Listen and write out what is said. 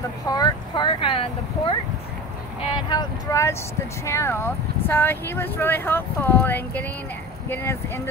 The port and helped dredge the channel. So he was really helpful in getting us into